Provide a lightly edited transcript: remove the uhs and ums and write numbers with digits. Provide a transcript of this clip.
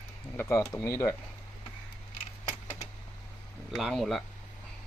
แล้วก็ตรงนี้ด้วย ล้างหมดละ